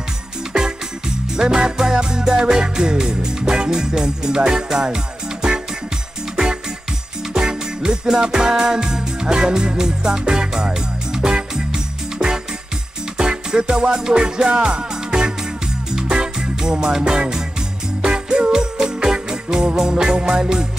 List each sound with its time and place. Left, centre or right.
0.5 s music: right